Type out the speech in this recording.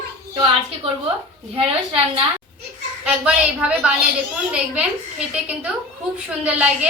তো আজকে করব ঢেঁড়স রান্না। একবার এইভাবে বানিয়ে দেখুন, দেখবেন খেতে কিন্তু খুব সুন্দর লাগে।